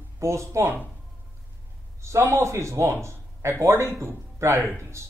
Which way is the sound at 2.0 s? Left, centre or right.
Right.